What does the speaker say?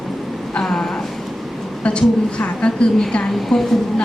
ประชุมค่ะก็คือมีการควบคุม